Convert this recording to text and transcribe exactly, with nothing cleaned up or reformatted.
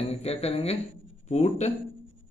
क्या करेंगे, पुट।